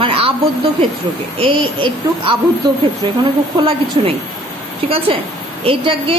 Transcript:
মানে আবদ্ধ ক্ষেত্রকে, এই একটু আবদ্ধ ক্ষেত্র, এখানে কোনো খোলা কিছু নেই, ঠিক আছে? এটাকে।